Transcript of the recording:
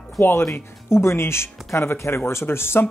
quality, uber niche kind of a category. So there's some